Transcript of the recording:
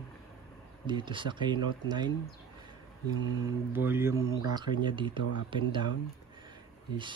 Dito sa Knote 9, yung volume rocker niya dito up and down is